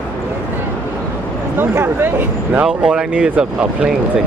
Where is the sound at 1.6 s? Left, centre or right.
Right.